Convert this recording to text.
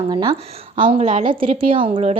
அவங்களால திருப்பியும் அவங்களோட.